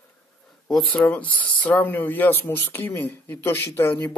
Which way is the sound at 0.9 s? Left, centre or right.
Left.